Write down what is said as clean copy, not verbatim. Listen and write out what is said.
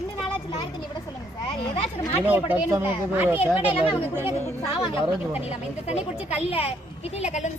2 நாளாச்சு லாரி தண்ணி விட சொல்லுங்க சார். ஏதாச்சும் ஒரு மாற்று ஏற்பாடு வேணும்ல. மாற்று ஏற்பாடு இல்லாம அவங்க குடிக்கிறது குடிச்சு சாவாங்களா? குடிக்கிற தண்ணி இல்லாம இந்த தண்ணி குடிச்சு கல்ல கிட்னில கல் வந்து.